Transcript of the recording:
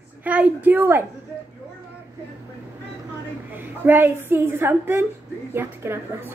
How you doing? Ready to see something? You have to get up this.